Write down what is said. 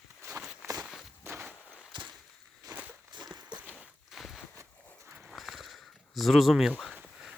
Зрозуміло.